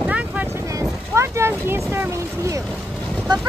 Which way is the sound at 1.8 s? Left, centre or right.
Centre.